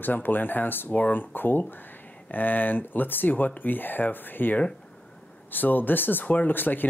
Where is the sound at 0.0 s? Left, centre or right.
Left.